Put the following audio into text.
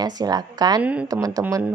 Silakan teman-teman.